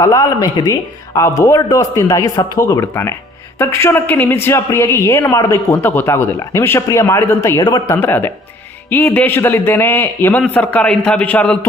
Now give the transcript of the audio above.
ತಲಾಲ್ ಮೆಹದಿ ಆ ಓವರ್ ಡೋಸ್ನಿಂದಾಗಿ ಸತ್ತು ಹೋಗಿಬಿಡ್ತಾನೆ. ತಕ್ಷಣಕ್ಕೆ ನಿಮಿಷ ಪ್ರಿಯಗೆ ಏನು ಮಾಡಬೇಕು ಅಂತ ಗೊತ್ತಾಗೋದಿಲ್ಲ. ನಿಮಿಷ ಪ್ರಿಯ ಮಾಡಿದಂಥ ಎಡವಟ್ಟಂದ್ರೆ ಅದೇ. ಈ ದೇಶದಲ್ಲಿದ್ದೇನೆ, ಯಮನ್ ಸರ್ಕಾರ ಇಂಥ ವಿಚಾರದಲ್ಲಿ.